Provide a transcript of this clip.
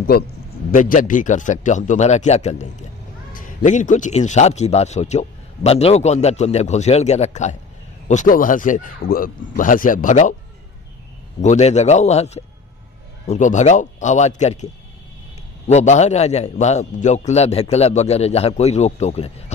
हमको बेइज्जत भी कर सकते हो, हम तुम्हारा क्या कर लेंगे, लेकिन कुछ इंसाफ की बात सोचो। बंदरों को अंदर तुमने घुसेड़ के रखा है, उसको वहाँ से भगाओ, गोले लगाओ वहाँ से, उनको भगाओ आवाज़ करके, वो बाहर आ जाए। वहाँ जो क्लब है, क्लब वगैरह जहाँ कोई रोक टोक नहीं।